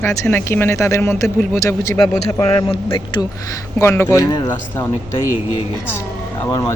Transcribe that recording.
আছে নাকি, মানে তাদের মধ্যে ভুল বোঝাবুঝি বা বোঝাপড়ার মধ্যে একটু গন্ডগোল। ট্রেনের রাস্তা অনেকটাই এগিয়ে গেছে। আবার।